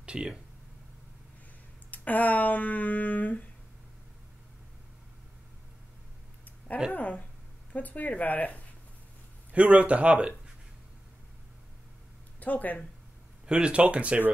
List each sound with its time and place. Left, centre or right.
0.0 s speech: centre
1.9 s speech: left
6.9 s speech: left
9.5 s speech: right
12.4 s speech: left
13.5 s speech: right